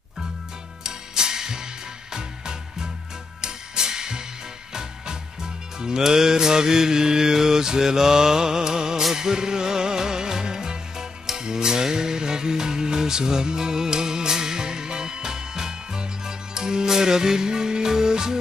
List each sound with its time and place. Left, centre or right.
0.8 s music: right
3.3 s music: right
5.8 s music: right